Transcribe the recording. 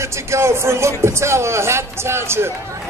To go for Luke Patella, Haddon Township.